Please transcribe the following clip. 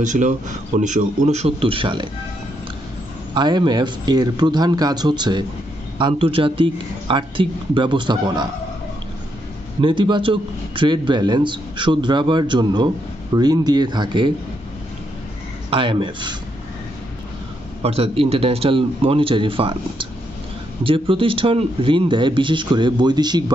হয়েছিল 1969 সালে। আইএমএফ এর প্রধান কাজ হচ্ছে আন্তর্জাতিক আর্থিক ব্যবস্থাপনা। নেতিবাচক ট্রেড ব্যালেন্স শোধরাবার জন্য ঋণ দিয়ে থাকে আইএমএফ, অর্থাৎ international monetary fund. যে প্রতিষ্ঠান ঋণ দেয়, বিশেষ করে বৈদেশিক।